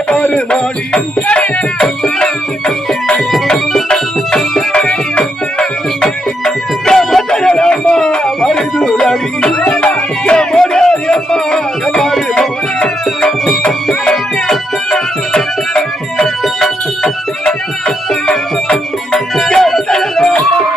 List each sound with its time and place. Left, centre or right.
0.9 s music: left
1.8 s music: centre
3.4 s music: centre
4.9 s music: left
6.0 s music: centre
7.3 s music: centre
12.3 s music: left
19.5 s music: centre